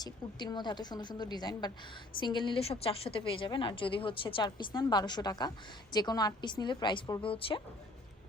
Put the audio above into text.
কুর্তির মধ্যে এত সুন্দর সুন্দর design, but single নিলে সব 400-তে পেয়ে যাবেন। আর যদি হচ্ছে 4 পিস নেন 1200 টাকা, যে কোনো 8 পিস নিলে প্রাইস পড়বে হচ্ছে।